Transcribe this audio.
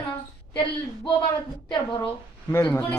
तेरे बोबा में तेरे भरो। मेरे मत।